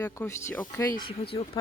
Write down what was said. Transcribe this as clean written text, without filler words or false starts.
Jakości ok, jeśli chodzi o